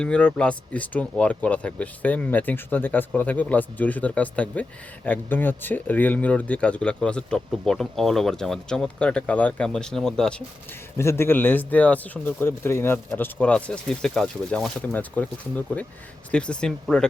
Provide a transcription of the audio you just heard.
Mirror plus stone work করা থাকবে, same matching সুতা দিয়ে কাজ করা থাকবে, প্লাস জরি সুতার কাজ থাকবে। একদমই হচ্ছে রিয়েল মিরর দিয়ে কাজগুলো করা আছে top to bottom all over জামাতে। চমৎকার একটা কালার কম্বিনেশনের মধ্যে আছে। নিচের দিকে লেস দেওয়া আছে সুন্দর করে, ভিতরে ইনার অ্যাটাচ করা আছে। স্লিভসে কাজ হবে জামার সাথে ম্যাচ করে খুব সুন্দর করে। স্লিভসে সিম্পল একটা।